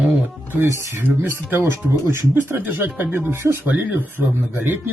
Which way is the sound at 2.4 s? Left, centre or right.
Right.